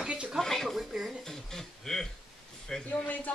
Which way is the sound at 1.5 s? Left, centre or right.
Centre.